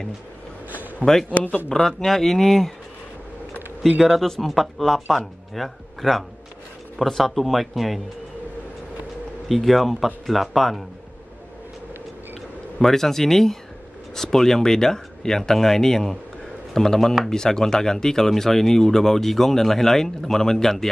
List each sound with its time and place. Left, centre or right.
0.7 s a sound: right
1.3 s speech: left
1.7 s speech: centre
4.0 s speech: centre
9.5 s speech: centre
12.7 s speech: centre